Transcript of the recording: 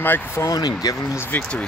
Microphone and give him his victory.